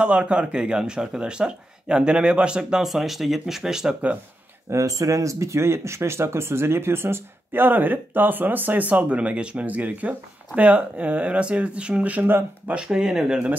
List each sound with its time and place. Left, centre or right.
0.0 s speech: right
2.8 s speech: centre
4.6 s speech: right
12.8 s speech: centre